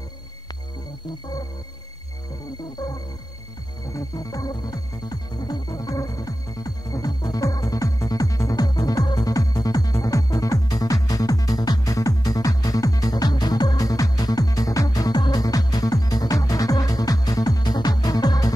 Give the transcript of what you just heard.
(no speech)